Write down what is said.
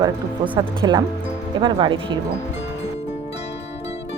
একটু প্রসাদ খেলাম, এবার বাড়ি ফিরবো।